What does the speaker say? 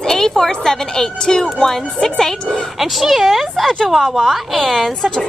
A4782168, and she is a Chihuahua and such a